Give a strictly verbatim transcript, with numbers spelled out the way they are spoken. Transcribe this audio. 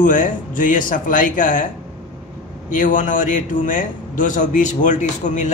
है जो ये सप्लाई का है, ए वन और ए टू में दो सौ बीस वोल्ट इसको मिलना।